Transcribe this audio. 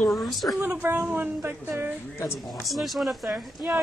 Little rooster. A little brown one back there. That's awesome. And there's one up there. Yeah,